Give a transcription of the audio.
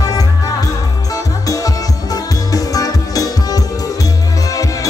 (no speech)